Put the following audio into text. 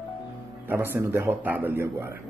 Estava sendo derrotada ali agora.